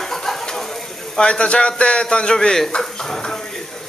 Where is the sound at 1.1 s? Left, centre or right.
Left.